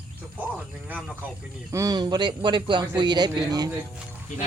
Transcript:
เฉพาะยังงามเนาะ ข้าวปีนี้ บ่ได้เปลืองปุ๋ยได้ปีนี้